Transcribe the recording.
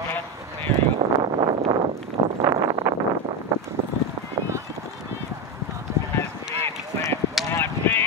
Has been left right.